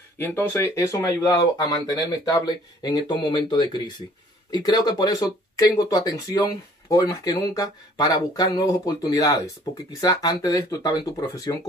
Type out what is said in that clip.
Y entonces eso me ha ayudado a mantenerme estable en estos momentos de crisis. Y creo que por eso tengo tu atención hoy más que nunca para buscar nuevas oportunidades, porque quizás antes de esto estaba en tu profesión.